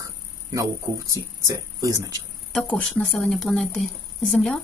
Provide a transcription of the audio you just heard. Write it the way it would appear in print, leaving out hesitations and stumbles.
Науковці це визначили? Також населення планети Земля.